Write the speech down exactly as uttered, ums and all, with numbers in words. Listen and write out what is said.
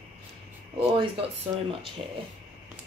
Oh, he's got so much hair.